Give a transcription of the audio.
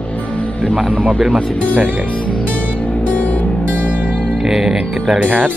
5-6 mobil masih bisa ya guys. Oke, kita lihat.